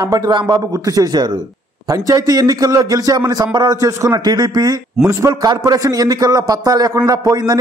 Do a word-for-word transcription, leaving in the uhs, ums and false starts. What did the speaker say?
అంబటి రాంబాబు గుర్తు చేశారు. పంచాయతీ ఎన్నికల్లో గెలిచామని సంబరాలు చేసుకున్న TDP municipal corporation ఎన్నికల్లో పత్తా లేకుండా పోయిందని.